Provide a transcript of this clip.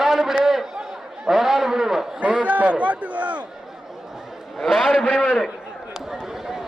ஆள் பிடி, ஒரு ஆள் பிடி. சூப்பர். மாடு பிடிவாரு.